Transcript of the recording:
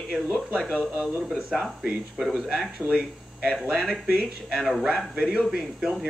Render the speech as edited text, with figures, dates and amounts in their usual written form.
It looked like a little bit of South Beach, but it was actually Atlantic Beach and a rap video being filmed here.